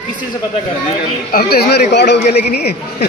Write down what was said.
किसी से पता करना है कि अब तो इसमें रिकॉर्ड हो गया, लेकिन ये।